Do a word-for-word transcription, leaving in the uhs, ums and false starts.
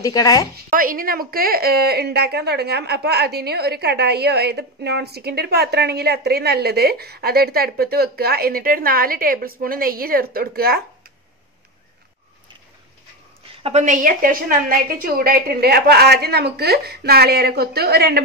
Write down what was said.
ശ്രദ്ധിക്കണേ. അപ്പോൾ ഇനി നമുക്ക് ഉണ്ടാക്കാൻ തുടങ്ങാം. അപ്പോൾ അതിന് ഒരു കടായിയോ ഏത് നോൺ സ്റ്റിക്കിന്റെ ഒരു പാത്രമാണെങ്കിൽ അത്രയും നല്ലത്. അതെടുത്ത് അടുപ്പത്ത് വെക്കുക. എന്നിട്ട് ഒരു നാല് ടേബിൾ സ്പൂൺ നെയ്യ് ചേർത്ത് കൊടുക്കുക. അപ്പൊ നെയ്യ് അത്യാവശ്യം നന്നായിട്ട് ചൂടായിട്ടുണ്ട്. അപ്പൊ ആദ്യം നമുക്ക് നാളികേരക്കൊത്ത് ഒരു രണ്ട്